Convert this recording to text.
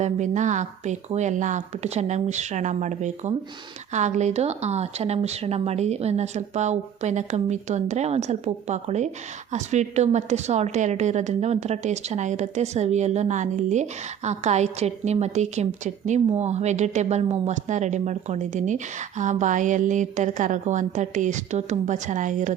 ಗೋಡಂಬಿನ ಹಾಕಬೇಕು. ಎಲ್ಲ ಹಾಕ್ಬಿಟ್ಟು ಚೆನ್ನಾಗಿ ಮಿಶ್ರಣ ಮಾಡಬೇಕು. ಆಗಲೇ ಇದು ಚೆನ್ನಾಗಿ ಮಿಶ್ರಣ ಮಾಡಿ ಇನ್ನೂ ಸ್ವಲ್ಪ ಉಪ್ಪೇನೋ ಕಮ್ಮಿ ಇತ್ತು ಅಂದರೆ ಒಂದು ಸ್ವಲ್ಪ ಉಪ್ಪು ಹಾಕ್ಕೊಳ್ಳಿ. ಆ ಸ್ವೀಟು ಮತ್ತು ಸಾಲ್ಟ್ ಎರಡು ಇರೋದ್ರಿಂದ ಒಂಥರ ಟೇಸ್ಟ್ ಚೆನ್ನಾಗಿರುತ್ತೆ. ಸವಿಯಲು ನಾನಿಲ್ಲಿ ಕಾಯಿ ಚಟ್ನಿ ಮತ್ತು ಕೆಂಪು ಚಟ್ನಿ ವೆಜಿಟೇಬಲ್ ಮೋಮೋಸ್ನ ರೆಡಿ ಮಾಡ್ಕೊಂಡಿದ್ದೀನಿ. ಬಾಯಲ್ಲಿ ಇಟ್ಟರೆ ಕರಗುವಂಥ ಟೇಸ್ಟು ತುಂಬ ಚೆನ್ನಾಗಿರುತ್ತೆ.